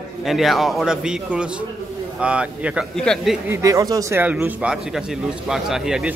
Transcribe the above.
And there are other vehicles. They also sell loose bags. You can see loose bags are here. This